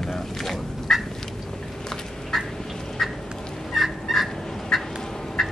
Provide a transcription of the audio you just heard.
Närsborg.